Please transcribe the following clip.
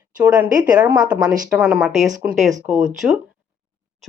చూడండి, తిరగమాత మన ఇష్టం అన్నమాట, వేసుకుంటే వేసుకోవచ్చు.